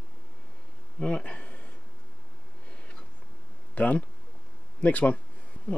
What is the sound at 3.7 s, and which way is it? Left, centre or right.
Speech, left.